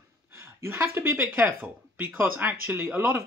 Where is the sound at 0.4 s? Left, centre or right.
Right.